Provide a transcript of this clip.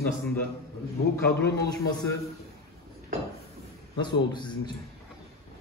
Aslında bu kadronun oluşması nasıl oldu sizin için?